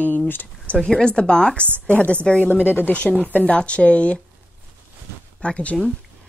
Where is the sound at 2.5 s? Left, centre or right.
Right.